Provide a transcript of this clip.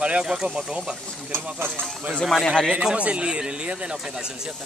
Agua con motobomba, que es lo más fácil. Pues se manejaría como el líder de la operación, ¿cierto?